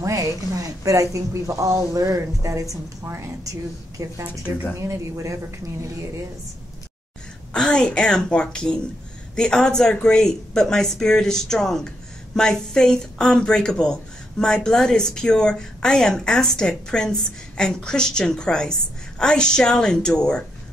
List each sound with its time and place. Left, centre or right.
0.0 s speech: right
4.0 s speech: right
7.5 s speech: centre